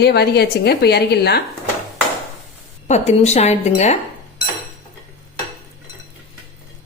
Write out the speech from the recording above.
வதக்கியாச்சுங்க. இப்போ இறக்கிடலாம். 10 நிமிஷம் ஆயிடுதுங்க.